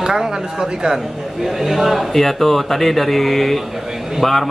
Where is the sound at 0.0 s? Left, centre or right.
Centre.